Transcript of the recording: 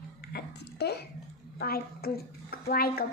அடுத்து வாய்க்கு.